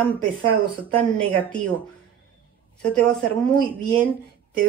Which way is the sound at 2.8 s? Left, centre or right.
Centre.